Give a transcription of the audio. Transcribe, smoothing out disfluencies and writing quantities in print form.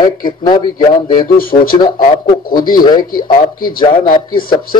मैं कितना भी ज्ञान दे दूं, सोचना आपको खुद ही है कि आपकी जान आपकी सबसे।